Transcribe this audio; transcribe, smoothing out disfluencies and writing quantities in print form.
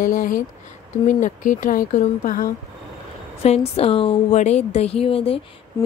आहेत. तुम्ही नक्की ट्राय करून पहा. फ्रेंड्स, वडे दहीवडे.